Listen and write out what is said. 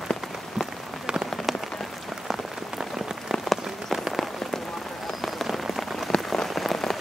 She's actually been here that. We used to walker up to the.